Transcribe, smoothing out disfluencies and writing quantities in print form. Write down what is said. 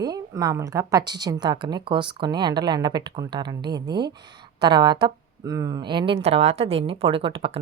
మామూలుగా పచ్చి చింతాకుని కోసుకొని ఎండలో ఎండబెట్టుకుంటారండి ఇది. తర్వాత ఎండిన తర్వాత దీన్ని పొడి కొట్టి పక్కన.